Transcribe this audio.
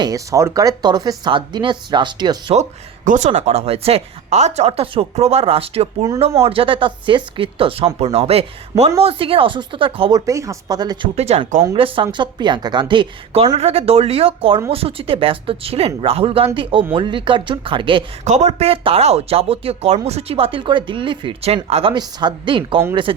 সরকারের তরফে 7 দিনের রাষ্ট্রীয় শোক ঘোষণা করা হয়েছে। আজ অর্থাৎ শুক্রবার রাষ্ট্রীয় পূর্ণ মর্যাদায় তার শেষকৃত্য সম্পূর্ণ হবে। মনমোহন সিংয়ের অসুস্থতার খবর পেয়েই হাসপাতালে ছুটে যান কংগ্রেস সাংসদ প্রিয়াঙ্কা গান্ধী। কর্ণাটকের দলীয় কর্মসূচিতে ব্যস্ত ছিলেন রাহুল গান্ধী ও মল্লিকার্জুন খাড়গে। খবর পেয়ে তারাও যাবতীয় কর্মসূচি বাতিল করে দিল্লি ফিরছেন। আগামী 7 দিন কংগ্রেসের।